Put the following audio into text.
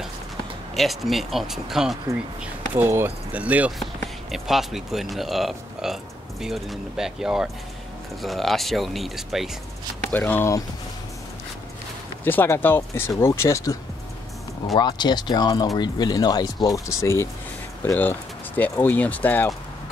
Estimate on some concrete for the lift and possibly putting the building in the backyard, because I sure need the space. But just like I thought, it's a Rochester. I don't really know how you're supposed to say it, but it's that OEM style.